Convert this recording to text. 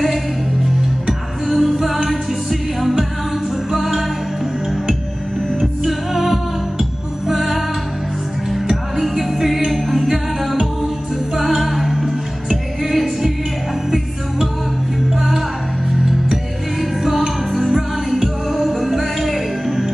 I couldn't find you, see I'm bound to fight. So fast, guarding your fear and God I want to find. Take it here, I feel so occupied. Taking falls and running over me.